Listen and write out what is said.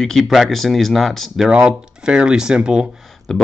You keep practicing these knots. They're all fairly simple. The